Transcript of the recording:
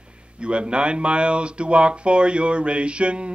You have 9 miles to walk for your ration.